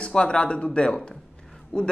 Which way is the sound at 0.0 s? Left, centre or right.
Left.